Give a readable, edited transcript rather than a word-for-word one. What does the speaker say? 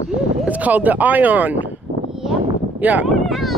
It's called the Ion. Yep. Yeah.